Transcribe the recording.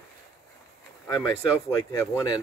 I myself like to have one end